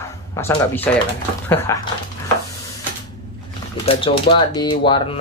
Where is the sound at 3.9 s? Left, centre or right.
Centre.